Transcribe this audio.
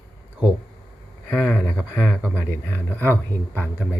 6 5 นะครับ 5 ก็มาเด่น5เนาะอ้าวเฮงปังกันไป